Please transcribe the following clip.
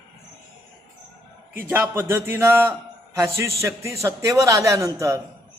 की ज्या पद्धतीनं फॅसिस्ट शक्ती सत्तेवर आल्यानंतर.